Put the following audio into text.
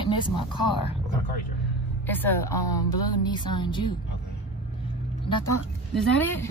Miss my car. What kind of car you driving? It's a blue Nissan Juke. Okay. And I thought, is that it?